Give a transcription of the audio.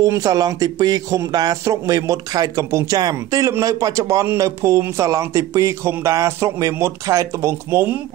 មិសាឡង់ទី2 ឃុំដា ស្រុកមេមត់ ខេត្តកំពង់ចាម។ ទីលំនៅបច្ចុប្បន្ននៅភូមិសាឡង់ទី2 ឃុំដា ស្រុកមេមត់ ខេត្តត្បូងឃ្មុំ។